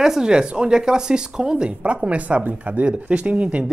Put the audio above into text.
Essas, Gerson, onde é que elas se escondem? Para começar a brincadeira, vocês têm que entender